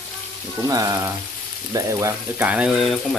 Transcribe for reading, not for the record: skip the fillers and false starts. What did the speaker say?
Cũng là đệ của em. Cái cải này không phải.